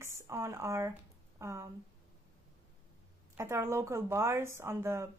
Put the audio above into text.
On our at our local bars on the